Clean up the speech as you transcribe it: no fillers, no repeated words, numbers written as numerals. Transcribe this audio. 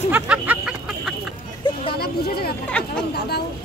দাদা বুঝেছে ব্যাপারটা, কারণ দাদাও।